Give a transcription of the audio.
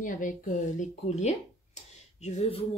Avec les colliers. Je vais vous